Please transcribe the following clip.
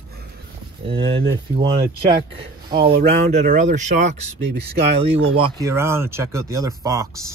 And if you want to check all around at our other shocks, maybe Skylee will walk you around and check out the other Fox.